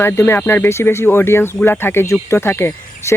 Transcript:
মাধ্যমে আপনার বেশি বেশি অডিয়েন্সগুলো থাকে, যুক্ত থাকে।